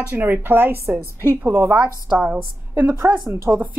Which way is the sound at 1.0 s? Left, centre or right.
Left.